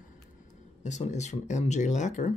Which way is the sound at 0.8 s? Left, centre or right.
Left.